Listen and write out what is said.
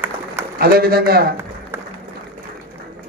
అదేవిధంగా.